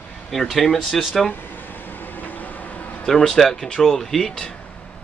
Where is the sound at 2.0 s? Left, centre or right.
Left.